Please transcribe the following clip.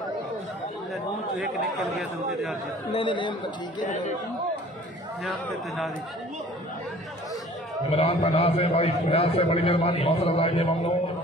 एक निकल गया तो नहीं नहीं, नेम तो ठीक है। नेम ते नारी। इमरान पनाह से भाई फयाज से बड़ी मेहरबानी, हौसला अफजाई ममनून।